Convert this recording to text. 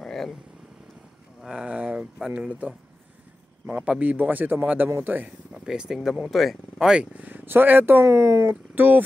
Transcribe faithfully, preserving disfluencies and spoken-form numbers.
Ayan. Uh, ano na to? Mga pabibo kasi itong mga damong to eh. Mga pesting damong to eh. Okay. So etong two.